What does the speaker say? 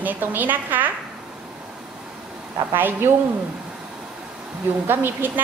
ในตรงนี้นะคะ ต่อไปยุง ยุงก็มีพิษนะ